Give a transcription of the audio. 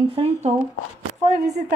Enfrentou foi visitar.